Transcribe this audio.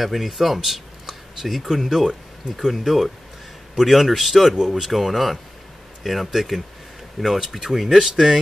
Have any thumbs. So he couldn't do it. He couldn't do it. But he understood what was going on. And I'm thinking, you know, it's between this thing.